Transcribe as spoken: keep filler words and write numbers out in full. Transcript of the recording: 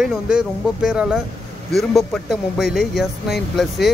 Mobile வந்து ரொம்ப பேரால் விரும்பப்பட்ட mobile S nine plus.